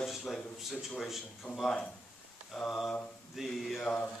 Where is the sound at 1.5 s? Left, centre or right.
Left.